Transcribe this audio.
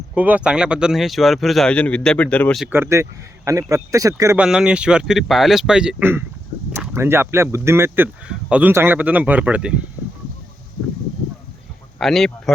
खूपच चांगल्या पद्धतीने हे शिवारफेरीचं आयोजन विद्यापीठ दरवर्षी करते आणि प्रत्येक शेतकरी बांधवांनी हे शिवारफेरी पाहायलाच पाहिजे, म्हणजे आपल्या बुद्धिमत्तेत अजून चांगल्या पद्धतीनं भर पडते आणि.